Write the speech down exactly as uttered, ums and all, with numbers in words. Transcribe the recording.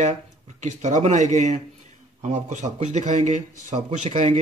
और किस तरह बनाए गए हैं, हम आपको सब कुछ दिखाएंगे, सब कुछ सिखाएंगे।